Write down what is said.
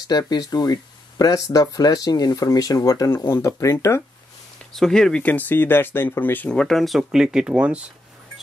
Step is to press the flashing information button on the printer. So here we can see that's the information button, so click it once.